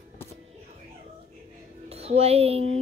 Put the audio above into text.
Playing.